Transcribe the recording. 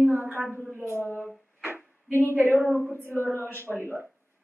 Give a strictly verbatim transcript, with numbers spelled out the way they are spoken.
Cadrul, din interiorul curților școlilor.